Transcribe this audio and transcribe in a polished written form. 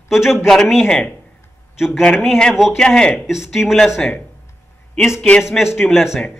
तो जो गर्मी है वो क्या है? स्टिमुलस है। इस केस में स्टिमुलस है।